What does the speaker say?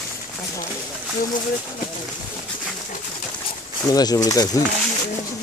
Ага. Ми мовили. Ну, наче так.